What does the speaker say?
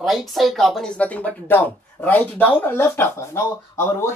Right side carbon is nothing but down. Right down, left up. Now our OH